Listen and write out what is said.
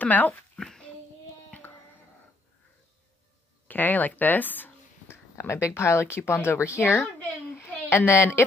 them out. Okay, like this. Got my big pile of coupons over here. And then if